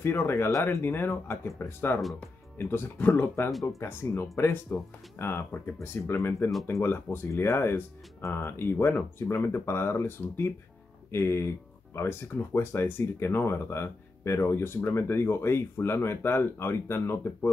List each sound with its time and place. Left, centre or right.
0.0 s speech: left